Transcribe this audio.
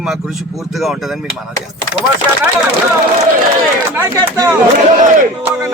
మా కృషి పూర్తిగా ఉంటుందని మీకు మనం చేస్తాం.